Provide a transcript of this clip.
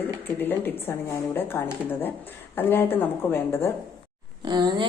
കിടിലൻ ടിപ്സാണ് ഞാനിവിടെ കാണിക്കുന്നത്. അതിനായിട്ട് നമുക്ക് വേണ്ടത്, ഞാൻ